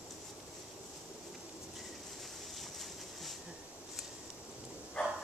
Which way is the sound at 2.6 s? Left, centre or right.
Centre.